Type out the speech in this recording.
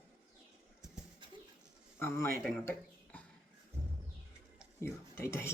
നന്നായിട്ട് അങ്ങോട്ട്, അയ്യോ ടൈറ്റായി.